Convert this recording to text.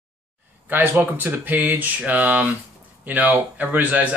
Guys, welcome to the page. You know, everybody's